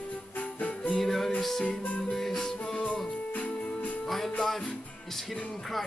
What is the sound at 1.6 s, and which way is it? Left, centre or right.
Music, left.